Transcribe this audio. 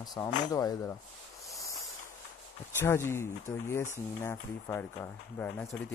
सामने तो आए ज़रा। अच्छा जी, तो ये सीन है फ्री फायर का। बैठना थोड़ी।